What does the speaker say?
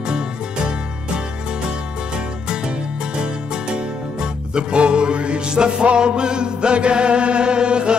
Depois da fome da guerra.